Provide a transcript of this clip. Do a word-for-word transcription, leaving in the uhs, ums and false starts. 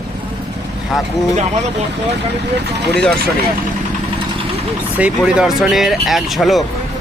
ঠাকুর পরিদর্শনে, সেই পরিদর্শনের এক ঝলক।